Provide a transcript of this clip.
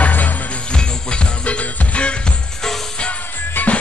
Time it is, you know what time it is. Get it.